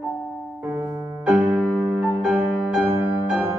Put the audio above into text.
(no speech)